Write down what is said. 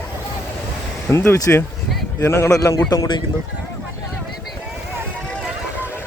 എന്ത് വിഷയം? ജനങ്ങളെല്ലാം കൂട്ടം കൂടി നിൽക്കുന്നത്.